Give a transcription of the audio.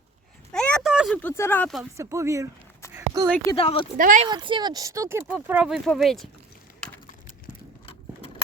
А я теж поцарапався, повір. Коли кидав оце. Давай оці от штуки попробуй побити.